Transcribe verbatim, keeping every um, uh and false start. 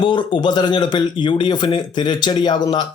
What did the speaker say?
നിലമ്പൂർ ഉപതെരഞ്ഞെടുപ്പിൽ U D എഫിന് തിരിച്ചടിയാകുന്ന.